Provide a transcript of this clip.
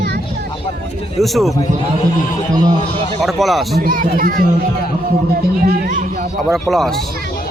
ইউসুফ, আবার পলাশ, আবার পলাশ।